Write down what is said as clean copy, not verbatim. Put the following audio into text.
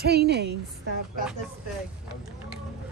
Teenies, they're about this big.